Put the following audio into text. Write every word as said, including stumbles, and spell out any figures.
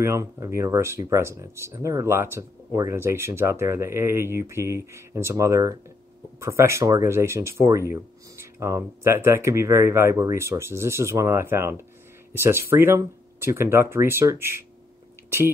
Of University Presidents. And there are lots of organizations out there, the A A U P and some other professional organizations for you. Um, that, that could be very valuable resources. This is one that I found. It says freedom to conduct research, T.